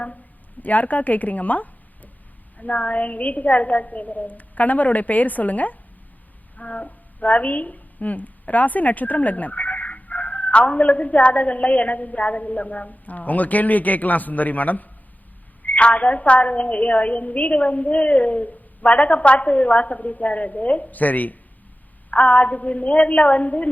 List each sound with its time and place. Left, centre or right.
0.6 s speech: left